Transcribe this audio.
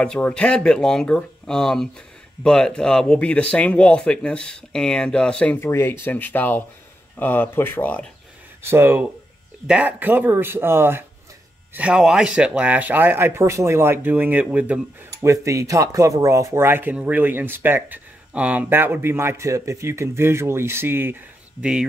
Are a tad bit longer, but will be the same wall thickness and same 3/8 inch style push rod. So that covers how I set lash. I personally like doing it with the top cover off where I can really inspect. That would be my tip. If you can visually see the